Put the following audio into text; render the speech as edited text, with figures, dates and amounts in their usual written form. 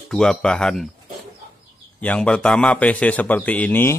Dua bahan. Yang pertama PC seperti ini.